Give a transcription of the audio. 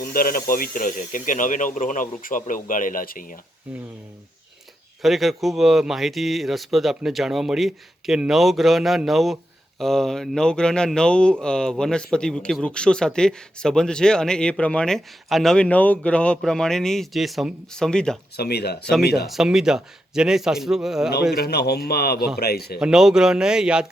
સુંદર અને પવિત્ર છે, કેમ કે નવે નવ ગ્રહોના વૃક્ષો આપણે ઉગાડેલા છે અહીંયા. ખરેખર ખૂબ માહિતી રસપ્રદ આપને જાણવા મળી કે નવગ્રહના નવ વનસ્પતિ કે વૃક્ષો સાથે સંબંધ છે અને એ પ્રમાણે આ નવે નવ ગ્રહ પ્રમાણેની જે સંવિધા સમિધા. સંવિધા જેને શાસ્ત્રો આપણે નવગ્રહના હોમમાં વપરાય છે. નવગ્રહને યાદ.